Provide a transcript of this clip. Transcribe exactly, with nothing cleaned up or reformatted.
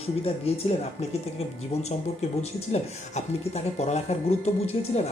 সুবিধা দিয়েছিলেন? আপনি কি তাকে জীবন সম্পর্কে বুঝিয়েছিলেন? আপনি কি তাকে পড়ালেখার গুরুত্ব বুঝিয়েছিলেন?